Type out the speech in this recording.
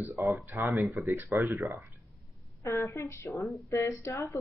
Of timing for the exposure draft? Thanks, Sean. The staff